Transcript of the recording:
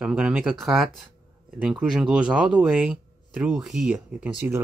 So I'm gonna make a cut. The inclusion goes all the way through here. You can see the